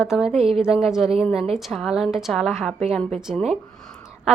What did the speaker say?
వ్రతం అయితే ఈ విధంగా జరిగిందండి. చాలా అంటే చాలా హ్యాపీగా అనిపించింది.